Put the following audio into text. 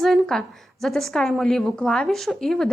Затискаємо ліву клавішу і видаляємо.